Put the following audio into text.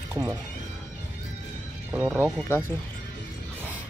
Como color rojo casi.